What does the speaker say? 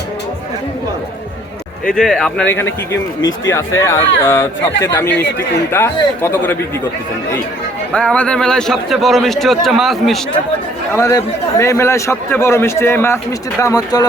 এই যে আপনার এখানে কি কি মিষ্টি আছে আর সবচেয়ে দামি মিষ্টি কোনটা, কত করে বিক্রি করতেছেন? এই ভাই, আমাদের মেলায় সবচেয়ে বড় মিষ্টি হচ্ছে মাছ মিষ্টি। আমাদের মেয়ে মেলায় সবচেয়ে বড় মিষ্টি এই মাছ মিষ্টির দাম হচ্ছে হলো